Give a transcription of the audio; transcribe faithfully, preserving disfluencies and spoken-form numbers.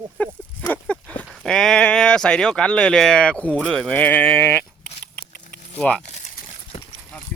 แหมใส่เดียวกันเลยเลยขู่เลยแหม่ ตัว